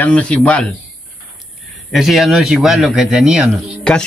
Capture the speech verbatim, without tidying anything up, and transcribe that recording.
Ya no es igual. Ese ya no es igual lo que teníamos. Casi.